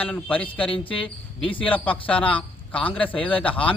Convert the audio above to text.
పరిష్కరించి బీసీల పక్షాన కాంగ్రెస్ ఏదైతే హామీ.